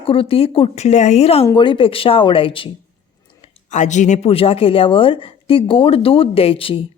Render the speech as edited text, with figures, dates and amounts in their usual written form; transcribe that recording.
आकृती कुठल्याही रांगोळीपेक्षा आवडायची. आजीने पूजा केल्यावर ती गोड दूध द्यायची.